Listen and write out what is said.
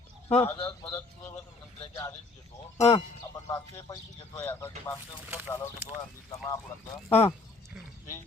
आजच मदत पुनर्वसन मंत्र्याचे आदेश घेतो. आपण मागचे पैसे घेतोय, आता ते मागचं नुकसान झालं होतं 2020ला महापुराचं. ते.